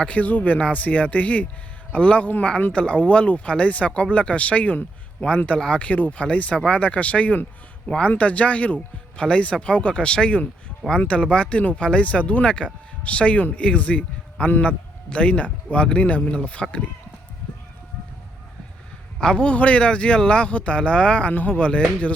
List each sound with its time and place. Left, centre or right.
0.0 s a man's voice: left
19.2 s speech: centre